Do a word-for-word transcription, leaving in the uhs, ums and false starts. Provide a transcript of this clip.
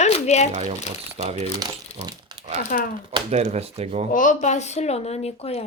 Mam dwie. Ja ją odstawię już. O, Aha. oderwę z tego. O, Barcelona, nie kojarzę.